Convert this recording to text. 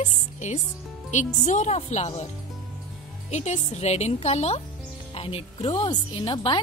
This is Ixora flower. It is red in color and it grows in a bunch.